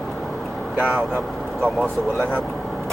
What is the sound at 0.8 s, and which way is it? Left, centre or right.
Speech, right.